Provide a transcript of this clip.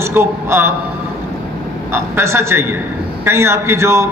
उसको पैसा चाहिए। कहीं आपकी जो